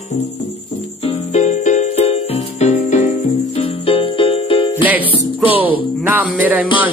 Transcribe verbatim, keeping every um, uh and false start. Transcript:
Let's go, नाम मेरा ईमान।